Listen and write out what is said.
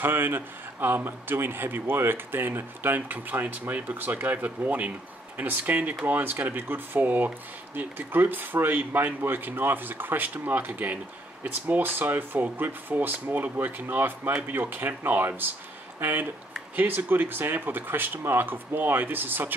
Turn doing heavy work, then don't complain to me because I gave that warning. And the Scandi grind is going to be good for the group 3 main working knife is a question mark again. It's more so for group 4 smaller working knife, maybe your camp knives. And here's a good example of the question mark of why this is such a